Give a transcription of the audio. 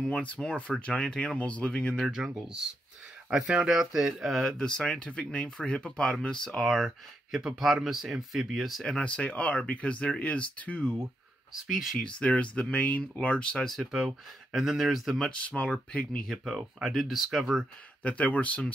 Once more for giant animals living in their jungles. I found out that the scientific name for hippopotamus are Hippopotamus amphibius, and I say are because there is two species. There is the main large-size hippo, and then there's the much smaller pygmy hippo. I did discover that there were some